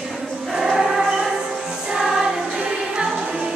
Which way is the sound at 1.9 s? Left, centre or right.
Centre.